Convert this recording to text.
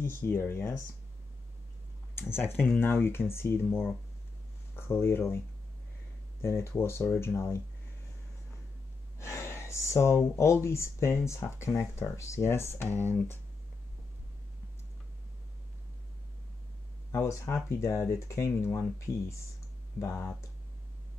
Here, yes. So I think now you can see it more clearly than it was originally. So all these pins have connectors, yes, and I was happy that it came in one piece, but